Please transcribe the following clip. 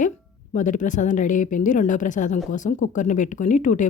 మొదటి ప్రసాదం రెడీ అయిపోయింది. రెండో ప్రసాదం కోసం కుక్కర్ని పెట్టుకొని 2.